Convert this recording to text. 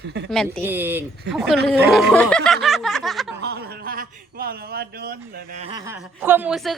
แม่นติ เอง เฮาคือลืม เว้าแล้วว่าโดนแล้วนะ ความรู้สึก